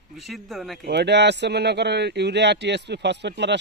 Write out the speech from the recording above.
বিশুদ্ধ নাকি? ওইটা আছে মনে করো urea, TSP, phosphate মারা।